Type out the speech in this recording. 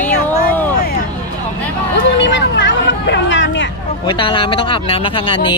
พรุ่งนี้ไม่ต้องล้างมันไปทำงานเนี่ย โอ้ยตาลาไม่ต้องอาบน้ำนะคะงานนี้